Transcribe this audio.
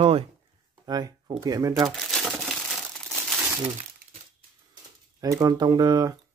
Thôi. Đây, phụ kiện bên trong. Đây con tông đơ.